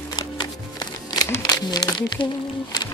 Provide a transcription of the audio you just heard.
There we go.